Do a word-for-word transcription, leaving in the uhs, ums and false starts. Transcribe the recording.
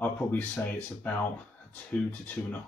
I'd probably say it's about two to two and a